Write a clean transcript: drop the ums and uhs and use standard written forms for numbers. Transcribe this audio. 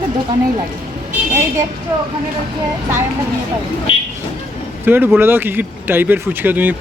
দোকানেই লাগে। এই দেখছো ওখানে রয়েছে, তাই আমরা নিয়ে পারি। তুমি একটু বলে দাও কী কী টাইপের ফুচকা তুমি।